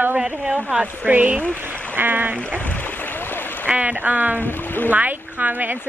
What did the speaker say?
Red Hill Hot Springs. And like, comment, and